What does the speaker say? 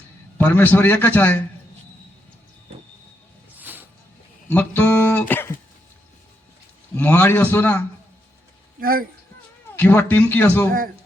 परमेश्वर एकच आहे. मग तो मोहाडी असो ना किंवा टिमकी असो.